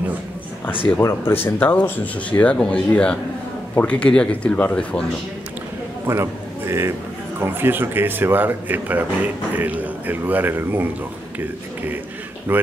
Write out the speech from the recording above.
Así es, bueno, presentados en sociedad, como diría, ¿por qué quería que esté el bar de fondo? Bueno, confieso que ese bar es para mí el lugar en el mundo, que no